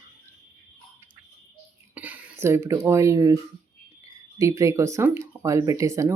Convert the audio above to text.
So ఇప్పుడు oil deep fry కోసం oil పెట్టేసాను.